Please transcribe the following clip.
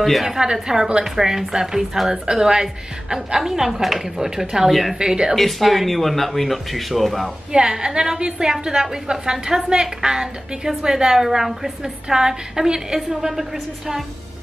If you've had a terrible experience there, please tell us. Otherwise, I mean, I'm quite looking forward to Italian food. It'll be fine. It's the only one that we're not too sure about. Yeah, and then obviously after that we've got Fantasmic, and because we're there around Christmas time, I mean, is November Christmas time?